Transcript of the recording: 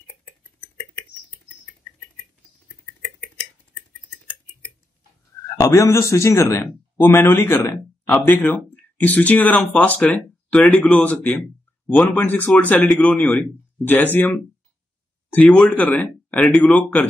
अभी हम जो स्विचिंग कर रहे हैं वो मैनुअली कर रहे हैं। आप देख रहे हो कि स्विचिंग अगर हम फास्ट करें तो एलईडी ग्लो हो सकती है। 1.6 वोल्ट से एलईडी ग्लो नहीं हो रही, जैसे ही हम 3 वोल्ट कर रहे हैं एलईडी ग्लो कर।